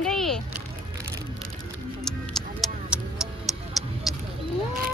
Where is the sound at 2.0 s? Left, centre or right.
Centre.